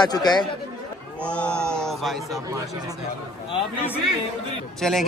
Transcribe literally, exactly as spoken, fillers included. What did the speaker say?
आ चुका है। ओ भाई साहब माशाअल्लाह। चलें।